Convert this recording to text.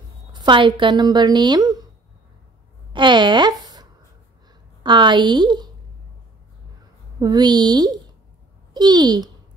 5 का number name F I V E।